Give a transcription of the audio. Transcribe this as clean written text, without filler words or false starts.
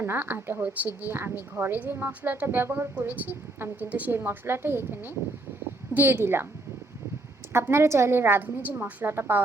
না, এটা হচ্ছে গিয়ে আমি ঘরে যে মশলাটা ব্যবহার করেছি আমি কিন্তু সেই মশলাটাই এখানে দিয়ে দিলাম। আপনারা চাইলে রাঁধুনি যে মশলাটা পাওয়া